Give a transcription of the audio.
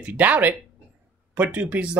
If you doubt it, put two pieces